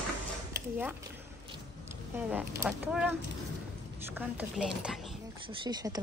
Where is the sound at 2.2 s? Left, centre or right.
Centre.